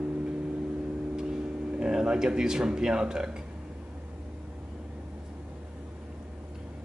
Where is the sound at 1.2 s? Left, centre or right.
Centre.